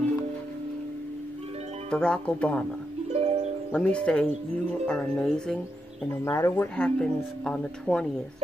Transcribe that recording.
Barack Obama, let me say you are amazing, and no matter what happens on the 20th,